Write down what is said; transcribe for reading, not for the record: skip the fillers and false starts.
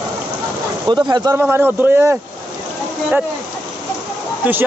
Ó to fezar ma faní hoddúr óiye? Tui.